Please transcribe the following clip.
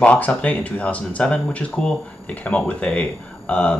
Box update in 2007, which is cool. They came out with a